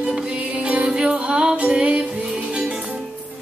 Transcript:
The beating of your heart, baby.